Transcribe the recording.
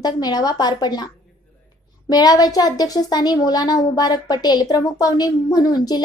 मेळावा पार पडला. मेळाव्याच्या अध्यक्षस्थानी मौलाना मुबारक पटेल, प्रमुख पाहुणे म्हणून जिल्हा.